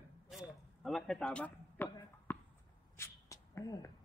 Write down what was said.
好了，开打吧。